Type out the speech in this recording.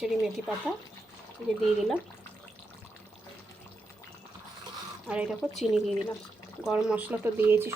মেথি পাতা যে দিয়ে দিলাম। আর এই দেখো চিনি দিয়ে দিলাম। গরম মশলা তো দিয়েছি।